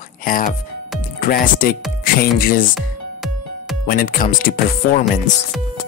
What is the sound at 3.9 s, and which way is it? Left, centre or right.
Speech, left.